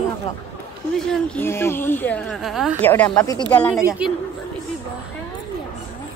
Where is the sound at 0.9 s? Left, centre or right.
Centre.